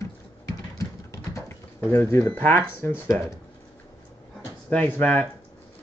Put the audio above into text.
We're going to do the packs instead. Thanks, Matt.